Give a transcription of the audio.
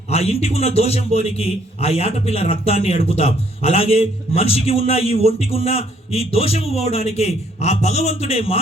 ఆ ఇంటికున్న దోషం పోనికి ఆ యాటపిల్ల రక్తాన్ని అడుపుతాం. అలాగే మనిషికి ఉన్న ఈ ఒంటికున్న ఈ దోషము పోవడానికి ఆ భగవంతుడే.